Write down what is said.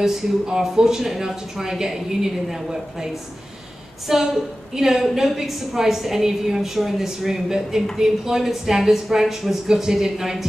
Those who are fortunate enough to try and get a union in their workplace. So, you know, no big surprise to any of you, I'm sure, in this room, but the Employment Standards Branch was gutted in